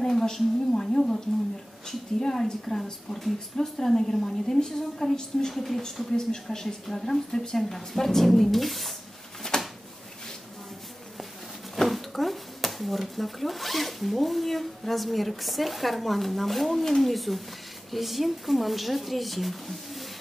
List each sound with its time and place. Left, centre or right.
0.0 s a woman's voice: centre
5.5 s speech: centre
6.1 s a woman's voice: centre
9.5 s a sound: centre
11.9 s speech: centre